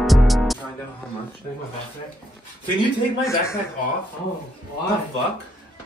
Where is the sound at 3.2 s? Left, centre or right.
Centre.